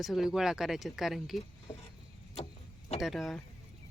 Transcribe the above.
सगळी गोळा करायचे कारण की तर.